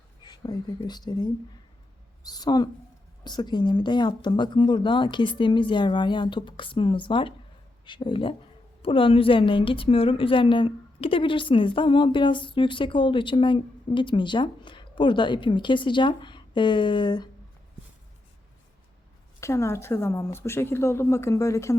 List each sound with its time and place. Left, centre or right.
0.2 s a woman's voice: centre
19.4 s speech: centre